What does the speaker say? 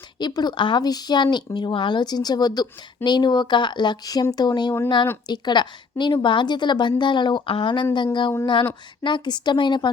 ఇప్పుడు ఆ విషయాన్ని మీరు ఆలోచించవద్దు. నేను ఒక లక్ష్యంతోనే ఉన్నాను. ఇక్కడ నేను బాధ్యతల బంధాలలో ఆనందంగా ఉన్నాను. నాకు ఇష్టమైన.